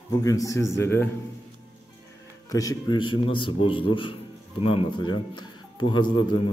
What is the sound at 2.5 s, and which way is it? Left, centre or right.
Speech, centre.